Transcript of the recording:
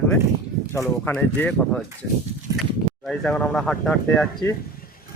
চলো ওখানে যেয়ে কথা হচ্ছে। গাইস, এখন আমরা হাঁটতে হাঁটতে যাচ্ছি।